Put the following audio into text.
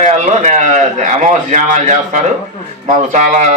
అమావాస్య ధ్యానాలు చేస్తారు. మాకు చాలా.